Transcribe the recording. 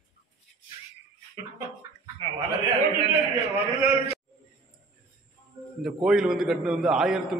இந்த கோயில் வந்து கட்டினது வந்து 1000.